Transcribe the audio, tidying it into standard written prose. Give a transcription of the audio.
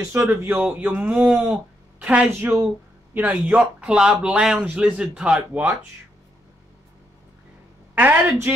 Sort of your more casual, you know, yacht club, lounge lizard type watch. Add a